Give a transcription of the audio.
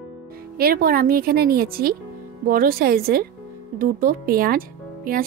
এরপর আমি এখানে নিয়েছি বড় সাইজের দুটো পেঁয়াজ।